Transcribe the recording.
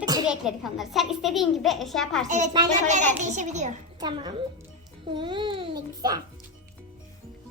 Buraya ekledik onları. Sen istediğin gibi şey yaparsın. Evet, ben yerler Dekore edersin. değişebiliyor. Tamam. Ne güzel.